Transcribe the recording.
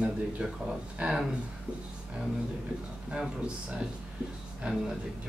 N-edik gyök alatt n, n-edik gyök alatt n plusz 1, n-edik.